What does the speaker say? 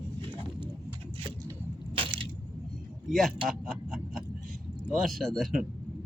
ইয়া, অসাধারণ।